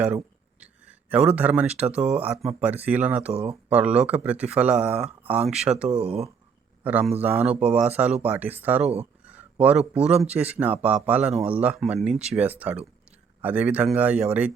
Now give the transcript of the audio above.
ఎవరు ధర్మనిష్టతో, ఆత్మ పరిశీలనతో, పరలోక ప్రతిఫల ఆంక్షతో రంజాన్ ఉపవాసాలు పాటిస్తారో వారు పూర్వం చేసిన పాపాలను అల్లాహ్ మన్నించి వేస్తాడు. అదేవిధంగా ఎవరైతే.